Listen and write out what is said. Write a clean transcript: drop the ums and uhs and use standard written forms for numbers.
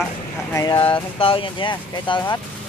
Này là thân tơ nha anh chị ha, cây tơ hết.